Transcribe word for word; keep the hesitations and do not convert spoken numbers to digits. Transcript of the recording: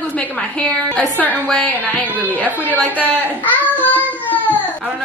Was making my hair a certain way and I ain't really F with it like that. I don't know.